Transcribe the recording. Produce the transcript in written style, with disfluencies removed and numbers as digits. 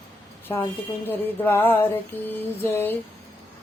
Shantikunj Haridwar કી જય.